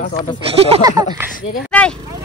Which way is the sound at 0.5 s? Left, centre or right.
Centre.